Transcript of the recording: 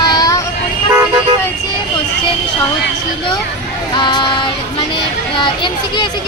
পরীক্ষা ভালোই হয়েছে, কোশ্চেন সহজ ছিল, আর মানে এমসিকিউ।